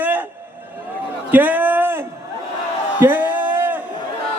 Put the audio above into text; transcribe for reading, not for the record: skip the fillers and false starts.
কে কে?